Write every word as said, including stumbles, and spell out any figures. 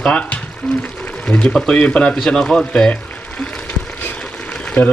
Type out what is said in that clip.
Ka, medyo patuyuin pa natin siya ng konti. Pero